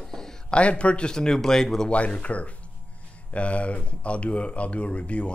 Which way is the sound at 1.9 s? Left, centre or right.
Left.